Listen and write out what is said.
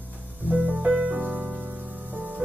(no speech)